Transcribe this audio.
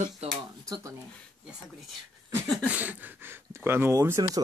ちょっとね、やさぐれてる。これお店の人。